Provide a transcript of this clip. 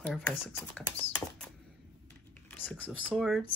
Clarify Six of Cups. Six of Swords.